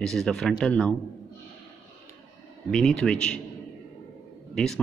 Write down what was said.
This is the frontal nerve, beneath which this